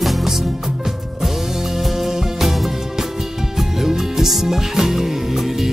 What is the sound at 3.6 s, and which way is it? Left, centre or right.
Music, centre.